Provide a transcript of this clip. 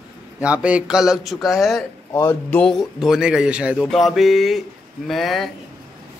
यहाँ पे एक का लग चुका है और दो धोने गई है शायद वो। तो अभी मैं।